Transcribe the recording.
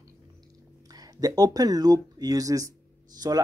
The open loop uses solar